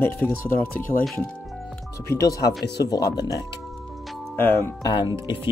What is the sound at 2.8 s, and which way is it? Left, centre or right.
Speech, left.